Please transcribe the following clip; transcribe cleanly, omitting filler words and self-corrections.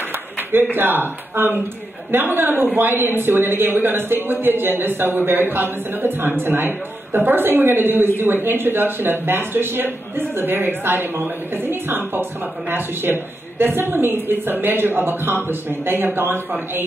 Good job. Now we're going to move right into it, and again, we're going to stick with the agenda, so we're very cognizant of the time tonight. The first thing we're going to do is do an introduction of mastership. This is a very exciting moment because anytime folks come up for mastership, that simply means it's a measure of accomplishment. They have gone from a